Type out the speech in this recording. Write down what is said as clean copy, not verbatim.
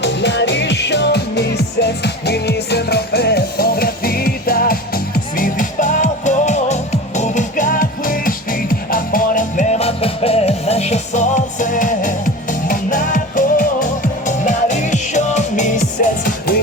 Навіщо місяць мені Сен-Тропе, погляд твій так світить палко, у думках лиш ти, а поряд нема тебе, нащо сонце, Монако, навіщо місяць?